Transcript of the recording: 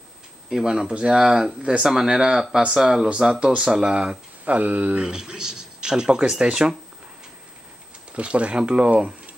Y bueno, pues ya de esa manera pasa los datos al PokéStation. Entonces, por ejemplo,